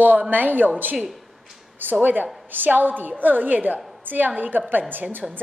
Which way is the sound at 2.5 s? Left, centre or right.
Right.